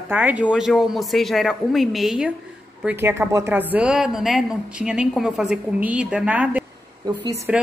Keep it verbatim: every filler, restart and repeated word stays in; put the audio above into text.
Tarde, hoje eu almocei, já era uma e meia, porque acabou atrasando, né? Não tinha nem como eu fazer comida, nada. Eu fiz frango.